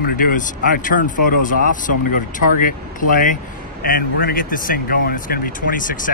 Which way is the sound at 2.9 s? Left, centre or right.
Left.